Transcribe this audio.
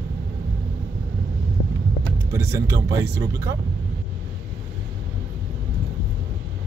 Parecendo que é um país tropical.